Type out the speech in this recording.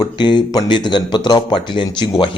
पंडित गणपतराव पाटील यांची ग्वाही.